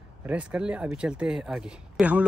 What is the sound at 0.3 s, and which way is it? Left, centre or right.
Speech, centre.